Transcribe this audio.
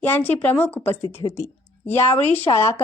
यांची प्रमुख उपस्थिती होती. यावेळी शाळा.